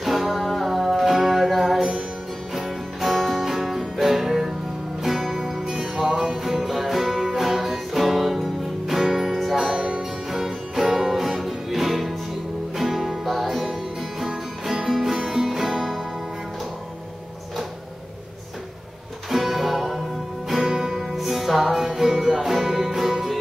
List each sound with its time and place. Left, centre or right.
0.0 s music: centre
3.1 s music: centre
3.4 s music: centre
5.7 s music: centre
9.8 s music: right
10.3 s music: centre
19.3 s music: centre
21.2 s music: centre